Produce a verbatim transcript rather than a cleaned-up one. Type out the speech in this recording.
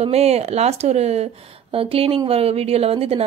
எப்போவுமே லாஸ்ட் ஒரு க்ளீனிங் வீடியோவில் வந்து இது நான்.